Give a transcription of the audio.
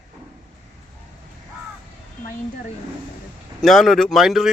Mind അറിയുന്നുണ്ടോ? ഞാനൊരു mind.